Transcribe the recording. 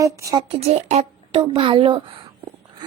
সাথে যে এত ভালো।